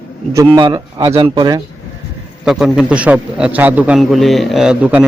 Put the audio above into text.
জুম্মার আজান পরে তখন কিন্তু সব চা দোকানগুলি দোকানে।